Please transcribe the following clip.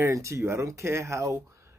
Guarantee you, I don't care how.